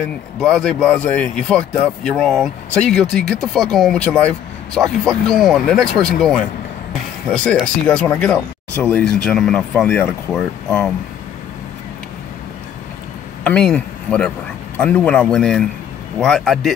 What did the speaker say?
Blase, blase, you fucked up, you're wrong. Say you're guilty, get the fuck on with your life so I can fucking go on. The next person go in. That's it. I see you guys when I get out. So, ladies and gentlemen, I'm finally out of court. I mean, whatever. I knew when I went in, well, I didn't.